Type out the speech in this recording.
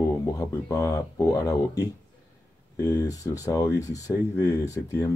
Mbohapypa po aravo'i. Es el sábado 16 de septiembre.